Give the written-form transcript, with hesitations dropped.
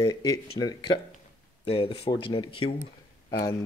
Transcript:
8 generic crit, the 4 generic heal, and